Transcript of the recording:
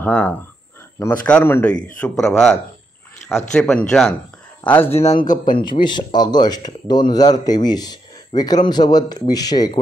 हां, नमस्कार मंडळी, सुप्रभात. आजचे पंचांग. आज दिनांक 25 ऑगस्ट 2023, विक्रम संवत 2019.